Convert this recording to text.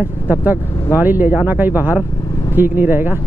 तब तक गाड़ी ले जाना कहीं बाहर ठीक नहीं रहेगा।